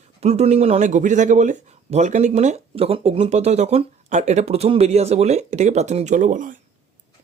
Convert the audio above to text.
প্লুটনিক মানে অনেক গভীরে থাকে বলে, ভলকানিক মানে যখন অগ্নুৎপাত হয় তখন, আর এটা প্রথম বেরিয়ে আসে বলে এটাকে প্রাথমিক জলও বলা হয়।